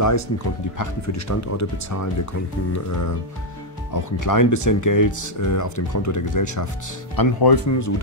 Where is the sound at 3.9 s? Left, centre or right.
Left.